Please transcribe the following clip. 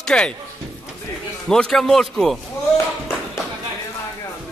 Ножка в ножку.